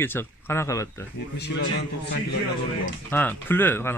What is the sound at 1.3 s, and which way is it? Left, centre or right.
Speech, left.